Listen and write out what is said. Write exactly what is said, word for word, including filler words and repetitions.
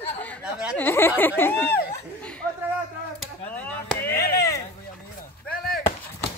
Otra vez, otra vez. Dele. Dele.